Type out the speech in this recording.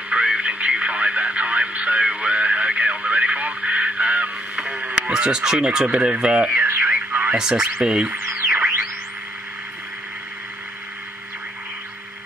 Improved in Q5 that time, so okay on the Redifon. Let's just tune it to a bit of SSB.